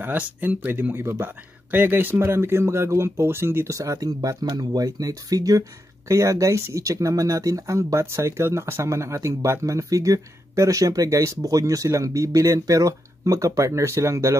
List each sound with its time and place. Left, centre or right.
0.0 s speech: right